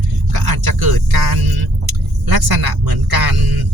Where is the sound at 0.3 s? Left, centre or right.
Right.